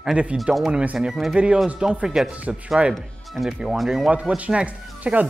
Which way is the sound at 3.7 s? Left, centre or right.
Centre.